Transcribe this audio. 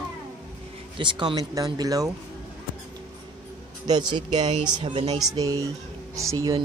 Just comment down below. That's it, guys. Have a nice day. See you.